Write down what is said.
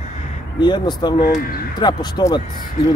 I jednostavno treba poštovati ljude.